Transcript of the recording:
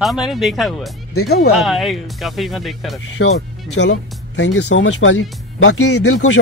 हाँ, मैंने देखा हुआ है। देखा हुआ है? हाँ, काफी मैं देखता रहता हूँ। श्योर, चलो thank you so much पाजी। बाकी दिल खुश।